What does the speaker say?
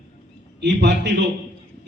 ఈ పార్టీలో.